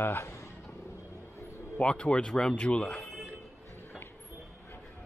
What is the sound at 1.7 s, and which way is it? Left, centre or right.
Speech, left.